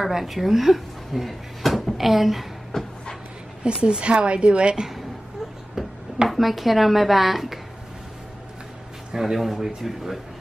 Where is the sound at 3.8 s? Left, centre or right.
Right.